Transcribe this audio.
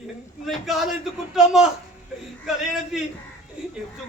உன்னை காதலித்து குற்றமா கலையரசி? என்.